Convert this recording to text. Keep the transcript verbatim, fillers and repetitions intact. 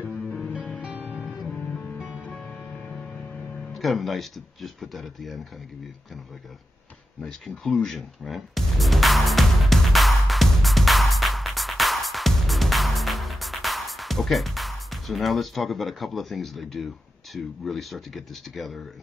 It's kind of nice to just put that at the end, kind of give you kind of like a nice conclusion, right? Okay, so now let's talk about a couple of things that I do to really start to get this together.